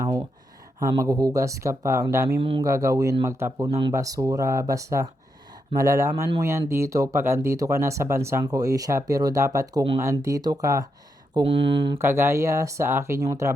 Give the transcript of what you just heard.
Maghuhugas ka pa, ang dami mong gagawin, magtapon ng basura, basta malalaman mo yan dito pag andito ka na sa bansang Croatia. Pero dapat kung andito ka, kung kagaya sa akin yung trabaho.